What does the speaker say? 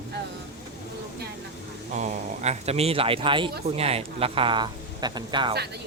สโลแกนนะคะ อ๋อ อ่ะ จะมีหลาย type พูดง่าย ราคา 8,900 สารจะอยู่